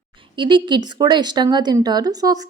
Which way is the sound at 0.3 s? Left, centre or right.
Centre.